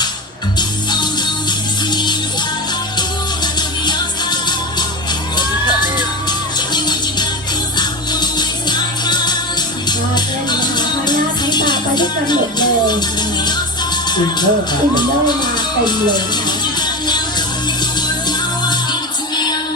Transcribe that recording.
ท่าเต้นนะคะทั้งหน้าทั้งตาไปด้วยกันหมดเลยนะคะ Inner มา Inner มาเต็มเลยนะคะ